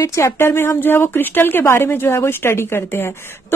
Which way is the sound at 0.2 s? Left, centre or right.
Left.